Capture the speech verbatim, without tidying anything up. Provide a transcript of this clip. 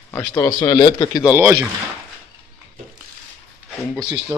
A instalação elétrica aqui da loja. Como vocês estão